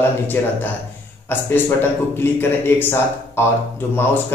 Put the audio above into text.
नीचे रहता है। स्पेस बटन को क्लिक करें एक साथ और जो माउस का।